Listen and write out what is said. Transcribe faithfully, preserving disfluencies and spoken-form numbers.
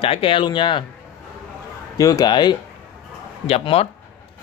Trải ke luôn nha. Chưa kể dập mót.